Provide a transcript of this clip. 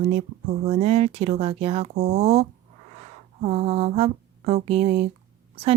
부분을 뒤로 가게 하고 여기 선.